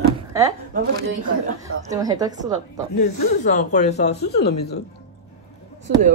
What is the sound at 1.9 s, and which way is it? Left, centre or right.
Speech, centre.